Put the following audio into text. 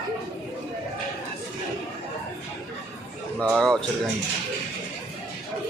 நல்லா அழகாக வச்சுருக்காங்க.